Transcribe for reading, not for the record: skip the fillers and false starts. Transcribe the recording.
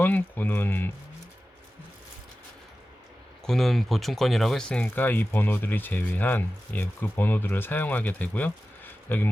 9는 보충권이라고 했으니까 이 번호들이 제외한 그 번호들을 사용하게 되고요. 여기.